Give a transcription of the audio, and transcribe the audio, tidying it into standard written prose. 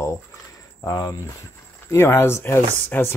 You know, has some